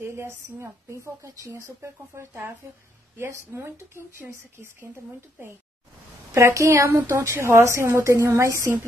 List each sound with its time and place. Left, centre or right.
0.0 s a woman's voice: right
1.0 s a woman's voice: right
6.3 s a woman's voice: right